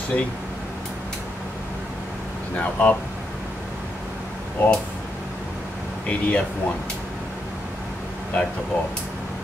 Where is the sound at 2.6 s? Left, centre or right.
Left.